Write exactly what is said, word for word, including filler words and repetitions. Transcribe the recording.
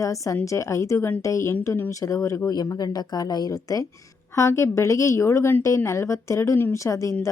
ಸಂಜೆ ಐದು ಗಂಟೆ ಎಂಟು ನಿಮಿಷದವರೆಗೂ ಯಮಗಂಡ ಕಾಲ ಇರುತ್ತೆ. ಹಾಗೆ ಬೆಳಗ್ಗೆ ಏಳು ಗಂಟೆ ನಲವತ್ತೆರಡು ನಿಮಿಷದಿಂದ.